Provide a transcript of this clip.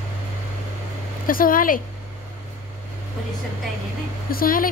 कसं व्हायलंय? परिसर काय नाही. कसं व्हायलंय?